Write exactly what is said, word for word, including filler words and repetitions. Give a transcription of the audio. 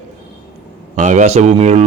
ആകാശഭൂമികളിലുള്ള.